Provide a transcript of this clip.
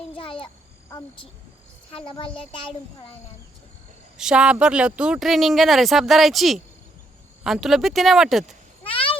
झालं आमची शाळा भरल्या त्या फळाने आमची. शाळा भरल्यावर तू ट्रेनिंग घेणार आहे साप धरायची आणि तुला भीती नाही वाटत? नाही.